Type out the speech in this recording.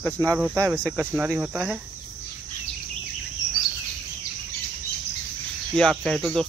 कचनार होता है वैसे कचनारी होता है। ये आप चाहे तो दोस्तों।